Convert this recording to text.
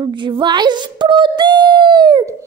Vai explodir!